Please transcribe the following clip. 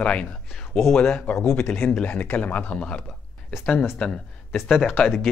راينا، وهو ده أعجوبة الهند اللي هنتكلم عنها النهاردة. استنى استنى، تستدعي قائد الجيش.